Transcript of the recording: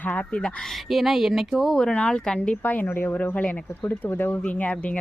Happy தான். ஏன்னா என்றைக்கோ ஒரு நாள் கண்டிப்பாக என்னுடைய உறவுகள் எனக்கு கொடுத்து உதவுவீங்க அப்படிங்கிற.